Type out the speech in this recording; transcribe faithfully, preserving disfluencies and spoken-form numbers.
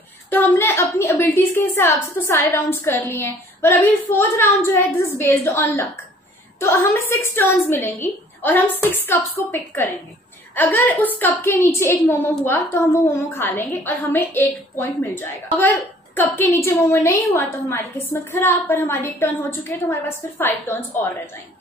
तो हमने अपनी एबिलिटीज के हिसाब से तो सारे राउंड्स कर लिए हैं, पर अभी फोर्थ राउंड जो है this is based on luck. तो हमें सिक्स टर्न्स मिलेंगी और हम सिक्स कप्स को पिक करेंगे। अगर उस कप के नीचे एक मोमो हुआ तो हम वो मोमो खा लेंगे और हमें एक पॉइंट मिल जाएगा। अगर कप के नीचे मोमो नहीं हुआ तो हमारी किस्मत खराब, पर हमारी एक टर्न हो चुकी है तो हमारे पास फिर फाइव टर्न्स और रह जाएंगे।